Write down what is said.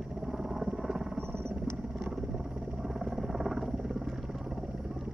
(no speech)